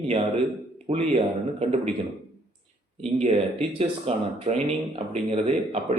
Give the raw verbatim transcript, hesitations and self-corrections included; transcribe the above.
யார், புலி யாருன்னு கண்டுபிடிக்கணும். இங்கே டீச்சர்ஸ்க்கான ட்ரைனிங் அப்படிங்கிறதே அப்படி.